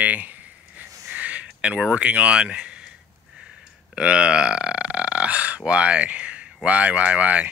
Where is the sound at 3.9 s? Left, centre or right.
Centre.